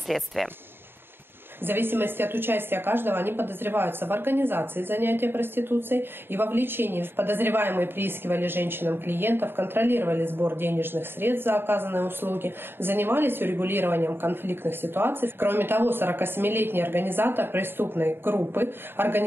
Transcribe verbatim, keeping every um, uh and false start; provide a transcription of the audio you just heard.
Следствия. В зависимости от участия каждого они подозреваются в организации занятия проституцией и вовлечении. Подозреваемые приискивали женщинам клиентов, контролировали сбор денежных средств за оказанные услуги, занимались урегулированием конфликтных ситуаций. Кроме того, сорокасемилетний организатор преступной группы организовал